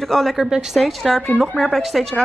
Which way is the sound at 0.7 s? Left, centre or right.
Centre.